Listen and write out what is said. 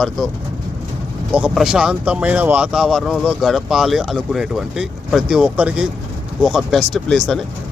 వారితో ఒక ప్రశాంతమైన వాతావరణంలో గడపాలి అనుకునేటువంటి ప్రతి ఒక్కరికి ఒక బెస్ట్ ప్లేస్ అని.